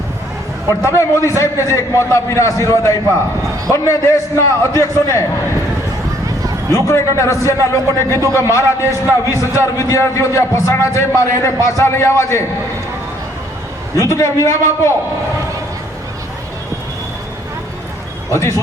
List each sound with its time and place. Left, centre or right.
0.7 s a man's voice: left
6.7 s a man's voice: left
13.9 s a man's voice: left
18.3 s speech: left